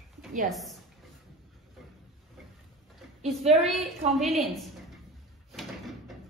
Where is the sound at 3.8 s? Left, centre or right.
Centre.